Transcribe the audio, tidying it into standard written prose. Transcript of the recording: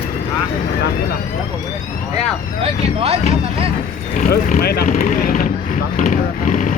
Đang cái nào?ไม่ดัง ดัง.